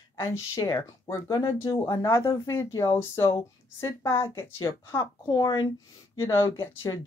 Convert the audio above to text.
and share. We're going to do another video, so sit back, get your popcorn, you know, get your